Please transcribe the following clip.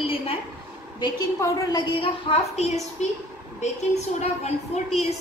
लेना है। Baking powder लगेगा half TSP, baking soda 1/4 TSP।